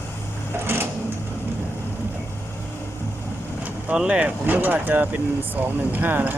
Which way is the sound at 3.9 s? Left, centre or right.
Centre.